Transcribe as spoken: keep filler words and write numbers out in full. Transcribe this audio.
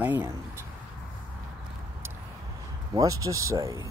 Land. What's to say?